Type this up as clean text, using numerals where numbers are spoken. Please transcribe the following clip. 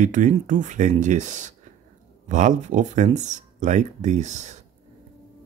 Between two flanges. Valve opens like this.